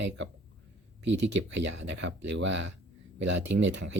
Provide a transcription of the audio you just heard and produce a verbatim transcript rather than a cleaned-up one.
ให้กับ พี่ที่เก็บขยะนะครับ หรือว่าเวลาทิ้งในถังข